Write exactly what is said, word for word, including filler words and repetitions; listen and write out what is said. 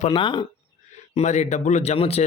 మరి డబ్బులు జమ చే.